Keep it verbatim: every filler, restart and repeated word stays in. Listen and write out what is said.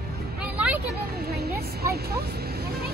I like it in like this. I trust. I think.